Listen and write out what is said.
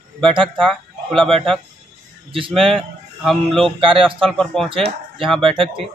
बैठक था, खुला बैठक, जिसमें हम लोग कार्यस्थल पर पहुंचे जहां बैठक थी।